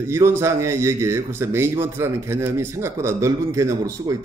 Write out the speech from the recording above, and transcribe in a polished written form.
이론상의 얘기예요. 그래서 management라는 개념이 생각보다 넓은 개념으로 쓰고 있다.